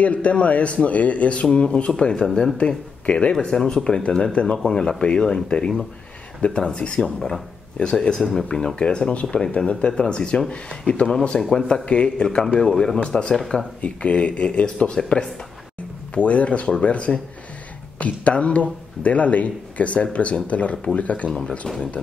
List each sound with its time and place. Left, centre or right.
0.0 s speech: left
3.1 s speech: left
3.3 s speech: centre
8.2 s speech: centre
8.5 s speech: centre
12.4 s speech: centre
13.7 s speech: left
21.4 s speech: centre